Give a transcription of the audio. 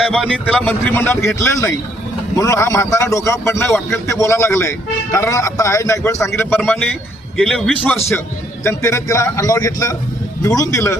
साहेबांनी त्याला मंत्रिमंडळात घेतलेलं नाही, म्हणून हा म्हातारा डोक्यावर पडलाय, वाटेल ते बोलायला लागलाय. कारण आता आहे नायकवाड सांगितल्याप्रमाणे गेले 20 वर्ष जनतेने तिला अंगावर घेतलं, निवडून दिलं.